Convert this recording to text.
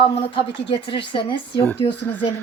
Devamını tabii ki getirirseniz yok diyorsunuz.